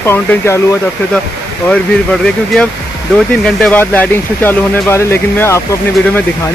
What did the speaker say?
Fountain चालू हुआ तब से तो और भीड़ बढ़ रही है, क्योंकि अब 2-3 घंटे बाद लाइटिंग शो चालू होने वाले, लेकिन मैं आपको अपनी वीडियो में दिखा।